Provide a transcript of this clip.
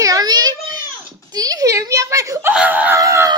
Hear me? Do you hear me? I'm like, oh!